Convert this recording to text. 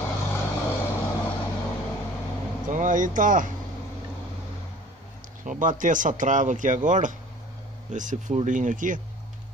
Então aí tá. Só bater essa trava aqui agora. Esse furinho aqui.